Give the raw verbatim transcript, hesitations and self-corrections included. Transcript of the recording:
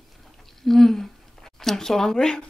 Mm. I'm so hungry.